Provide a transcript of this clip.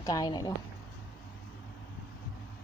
กายหน่อยเนาะ